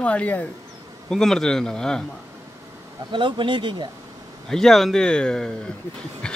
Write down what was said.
அழியாது. புங்க மரத்தில் இருந்தாவா? அப்போ லவ் பண்ணியிருக்கீங்க. ஐயா வந்து.